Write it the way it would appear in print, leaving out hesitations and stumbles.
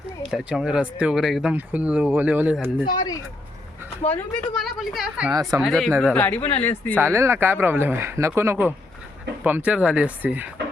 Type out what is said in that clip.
त्याच्यामुळे रस्ते वगैरे एकदम फुल ओले ओले झाले. सॉरी, म्हणून मी तुम्हाला बोलली त्या. हां, समजत नाही त्याला. गाडी पण आली असती. चालेल ना, काय प्रॉब्लेम आहे? नको नको, पंक्चर झाली असती.